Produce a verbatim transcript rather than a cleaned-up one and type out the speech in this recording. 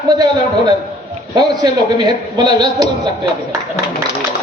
मध्ये आला ठेवणार फारसे लोक. मी हे मला व्यासपीठावर सांगतो या ठिकाणी.